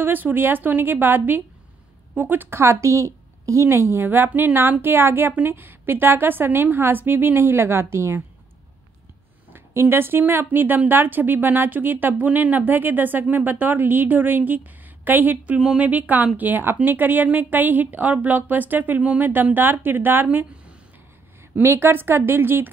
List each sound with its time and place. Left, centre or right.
0.0 s a woman's voice: right
9.5 s a woman's voice: right